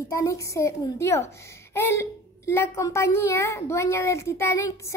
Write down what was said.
Titanic se hundió. La compañía dueña del Titanic.